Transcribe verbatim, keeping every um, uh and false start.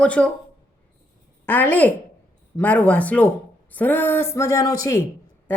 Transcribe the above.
છો? આ લે, મારો વાંસલો સરસ મજાનો છે.